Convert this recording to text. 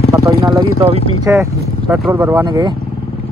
पता ही ना लगी, तो अभी पीछे पेट्रोल भरवाने गए।